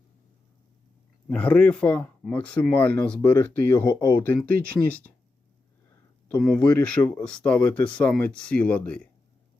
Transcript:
Грифа, максимально зберегти його аутентичність, тому вирішив ставити саме ці лади.